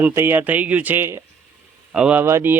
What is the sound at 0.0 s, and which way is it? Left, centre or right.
Speech, right.